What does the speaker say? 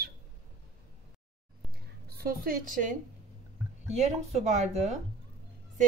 Sosu için yarım su bardağı.